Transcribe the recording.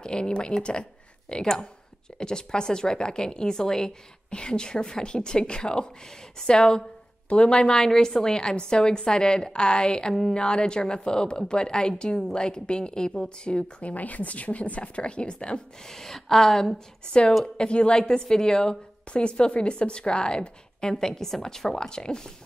In, you might need to, there you go. It just presses right back in easily and you're ready to go. So blew my mind recently. I'm so excited. I am not a germaphobe, but I do like being able to clean my instruments after I use them. So if you like this video, please feel free to subscribe, and thank you so much for watching.